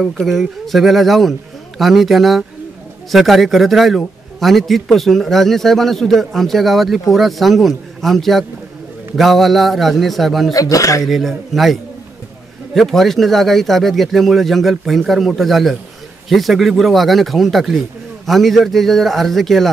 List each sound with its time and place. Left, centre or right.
0.0 s a man's voice: centre
10.5 s speech: left
11.1 s a man's voice: centre